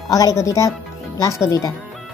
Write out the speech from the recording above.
अगाडिको दुईवटा, लास्टको दुईवटा।